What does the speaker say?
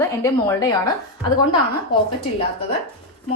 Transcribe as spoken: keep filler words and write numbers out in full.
എന്റെ മോളുടെയാണ്, അതുകൊണ്ടാണ് പോക്കറ്റ് ഇല്ലാത്തത്.